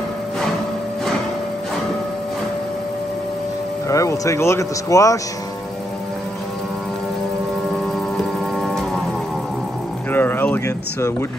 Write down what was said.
All right, we'll take a look at the squash. Get our elegant wooden